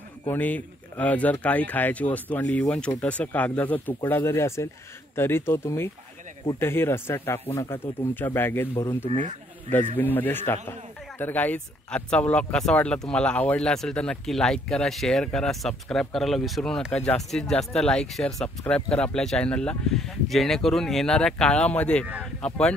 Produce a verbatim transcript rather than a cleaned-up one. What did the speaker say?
कोणी अ, जर काही खायची वस्तू आणली, इवन छोटंसं कागदाचा तुकडा जरी असेल तरी तो तुम्ही कुठेही रस्त्यात टाकू नका, तो तुमच्या बॅगेत भरून तुम्ही डस्टबिनमध्येच टाका. तर गाईज, आजचा ब्लॉग कसा वाटला तुम्हाला? आवडला असेल तर नक्की लाईक करा, शेअर करा, सबस्क्राईब करायला विसरू नका. जास्तीत जास्त like, share, subscribe करा आपल्या चॅनलला, जेणेकरून येणाऱ्या काळामध्ये आपण.